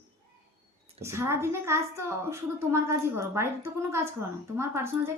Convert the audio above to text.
সারাদিনে কাজ তো শুধু তোমার কাজই করো, বাড়িতে তো কোনো কাজ করো না, তোমার পার্সোনাল যে।